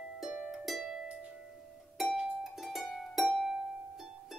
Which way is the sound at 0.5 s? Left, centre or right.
Centre.